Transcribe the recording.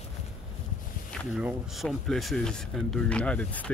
You know, some places in the United States.